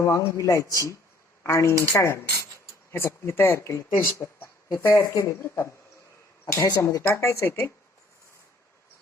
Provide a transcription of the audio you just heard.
लवंग, विलायची आणि काळ्या मिरी ह्याचा मी तयार केलं तेजपत्ता हे तयार केले बरं का. आता ह्याच्यामध्ये टाकायचं आहे ते.